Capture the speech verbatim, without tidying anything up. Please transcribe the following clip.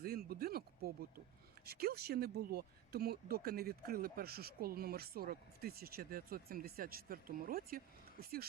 Будинок побуту. Шкіл ще не було, тому доки не відкрили першу школу номер сорок в тисяча дев'ятсот сімдесят четвертому році, усіх.